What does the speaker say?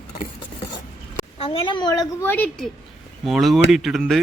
അങ്ങനെ മുളക് പൊടി ഇട്ട്. മുളക് പൊടി ഇട്ടിട്ടുണ്ട്.